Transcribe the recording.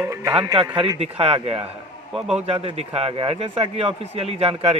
धान का खरीद दिखाया गया है वह बहुत ज़्यादा दिखाया गया है, जैसा कि ऑफिशियली जानकारी।